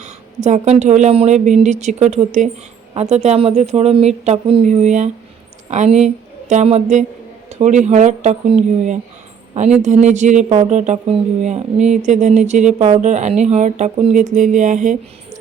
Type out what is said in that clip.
झाकण ठेवल्यामुळे भेंडी चिकट होते. आता त्यामध्ये थोडं मीठ टाकून घेऊया आणि त्यामध्ये थोडी हळद टाकून घेऊया आणि धने जिरे पावडर टाकून घेऊया. मी इथे धने जिरे पावडर आणि हळद टाकून घेतलेली आहे.